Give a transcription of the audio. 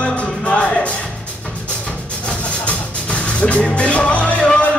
Tonight. Give me all your